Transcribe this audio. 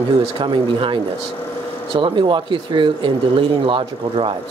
Who is coming behind us. So let me walk you through in deleting logical drives.